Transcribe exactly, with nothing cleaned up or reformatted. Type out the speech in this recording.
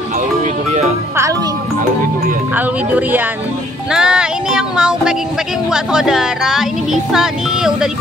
Alwi Durian. Pak Alwi. Alwi Durian. Alwi Durian. Nah, ini yang mau packing-packing buat saudara, ini bisa nih, udah di